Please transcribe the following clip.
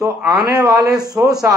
तो आने वाले 100 साल।